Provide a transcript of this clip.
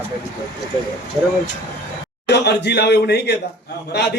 બરાબર. અરજી લાવો એવું નહીં કહેતા.